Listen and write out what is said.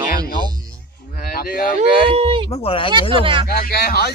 Ngủ. Đi ok. Mất qua lại nghỉ luôn hả? Ok hỏi.